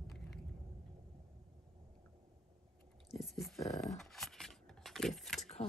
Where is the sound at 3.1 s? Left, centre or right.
Centre.